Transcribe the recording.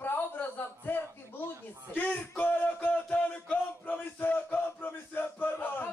Прообразом церкви блудницы. Kirkkoa, joka on tehnyt kompromisseja kompromissien perään.